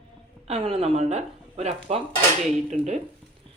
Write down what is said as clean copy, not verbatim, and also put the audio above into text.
അങ്ങനെ നമ്മളുടെ ഒരപ്പം റെഡി ആയിട്ടുണ്ട്.